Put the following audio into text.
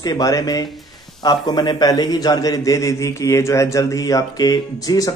के बारे में आपको मैंने पहले ही जानकारी दे दी थी कि ये जो है जल्द ही आपके जी।